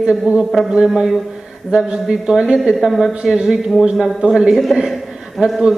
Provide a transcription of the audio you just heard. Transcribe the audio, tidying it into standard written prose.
Це було проблемою завжди. Туалети, там взагалі жити можна в туалетах. Готові.